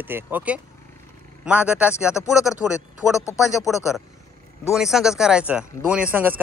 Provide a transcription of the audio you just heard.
ते. ओके, मागं टाचकी. आता पुढं कर, थोडे थोडं पंजा पुढं कर. दोन्ही संघच करायचं, दोन्ही संघच.